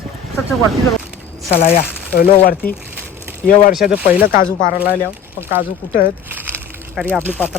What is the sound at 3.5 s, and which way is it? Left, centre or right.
Speech, left.